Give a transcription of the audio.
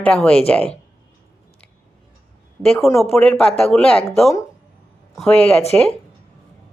হয়ে যায়। দেখুন, ওপরের পাতাগুলো একদম হয়ে গেছে।